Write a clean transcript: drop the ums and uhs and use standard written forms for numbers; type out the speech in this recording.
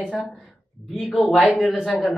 छ। बी को वाइ निर्देशाङ्क।